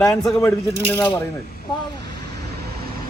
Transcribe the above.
Dance ഒക്കെ പഠിപ്പിച്ചിട്ടുണ്ടെന്നാ പറയുന്നത്.